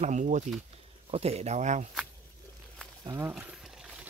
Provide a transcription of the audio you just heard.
Nào mua thì có thể đào ao. Đó.